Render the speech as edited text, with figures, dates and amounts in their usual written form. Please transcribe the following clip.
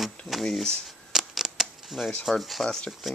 In these nice hard plastic things.